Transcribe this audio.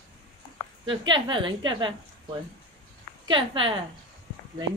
这盖饭人盖饭魂，盖饭人。